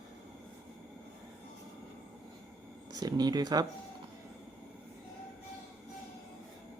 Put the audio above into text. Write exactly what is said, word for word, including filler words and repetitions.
เส้นนี้ด้วยครับ